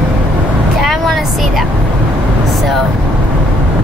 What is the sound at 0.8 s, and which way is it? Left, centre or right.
Speech, centre.